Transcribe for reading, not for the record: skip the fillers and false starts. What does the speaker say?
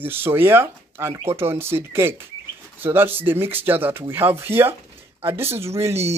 Soya and cottonseed cake. So that's the mixture that we have here. And this is really